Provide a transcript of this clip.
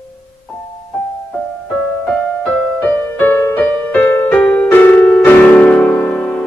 (no speech)